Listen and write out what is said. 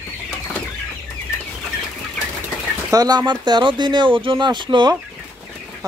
তাহলে আমার 13 দিনে ওজন আসলো।